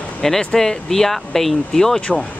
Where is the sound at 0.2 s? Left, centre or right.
Centre.